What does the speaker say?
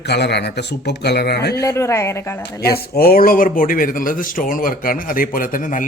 കളറാണ് കേട്ടോ, സൂപ്പർ കളറാണ്. നല്ലൊരു റയർ കളർ അല്ലേ? Yes, all over body വരുന്നുള്ളത് stone വർക്കാണ്. അതേപോലെ തന്നെ നല്ല